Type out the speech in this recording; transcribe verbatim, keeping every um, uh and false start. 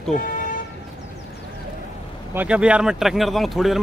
तो बाकी अभी यार मैं ट्रैकिंग करता हूँ थोड़ी देर।